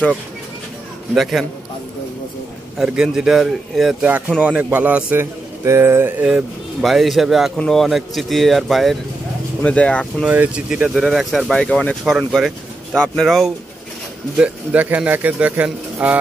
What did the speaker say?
দেখেন আর গেঞ্জিটার এ তো এখনো অনেক ভালো আছে। তো এ ভাই হিসাবে এখনো অনেক চিতি আর ভাইয়ের অনুযায়ী এখনো এই চিতিটা ধরে রাখছে আর ভাইকে অনেক স্মরণ করে। তা আপনারাও দেখেন, একে দেখেন।